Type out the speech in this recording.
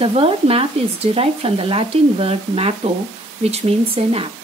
The word map is derived from the Latin word mappo, which means an app.